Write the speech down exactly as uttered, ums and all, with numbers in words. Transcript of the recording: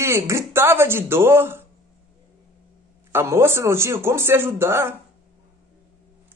Gritava de dor. A moça não tinha como se ajudar.